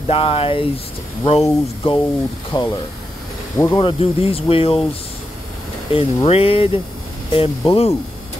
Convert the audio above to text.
Anodized rose gold color. We're going to do these wheels in red and blue.